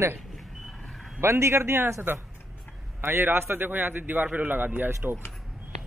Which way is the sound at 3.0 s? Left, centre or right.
Right.